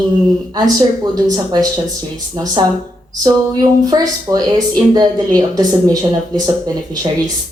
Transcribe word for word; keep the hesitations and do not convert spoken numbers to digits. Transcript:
Answer po dun sa questions raised. No? Some, so yung first po is in the delay of the submission of list of beneficiaries.